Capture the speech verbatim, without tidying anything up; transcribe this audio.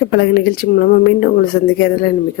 பழகு நிகழ்ச்சி மூலமாக மீண்டும் உங்களை சந்திக்கிறதுல எனக்கு மிக்க.